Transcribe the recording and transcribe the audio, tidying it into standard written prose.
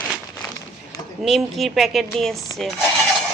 নিমকির packet নিয়ে এসছে।